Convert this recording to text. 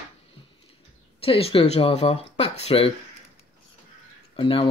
Take your screwdriver back through, and now